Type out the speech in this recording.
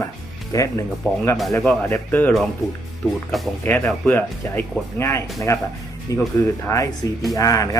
แก๊สหนึ่งกระป๋องครับแล้วก็อะแดปเตอร์รองตูดกระป๋องแก๊สเพื่อจะให้กดง่ายนะครับนี่ก็คือท้าย CTR นะครับ